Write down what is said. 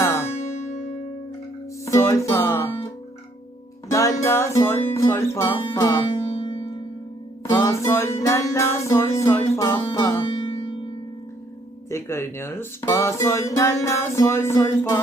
Sol, fa. La, la, sol, sol, fa, fa. Fa, sol, la, la, sol, sol, fa, fa. Tekrar iniyoruz. Fa, sol, la, la, sol, sol, fa.